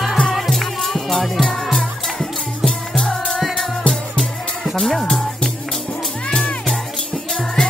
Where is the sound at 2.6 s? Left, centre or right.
Centre.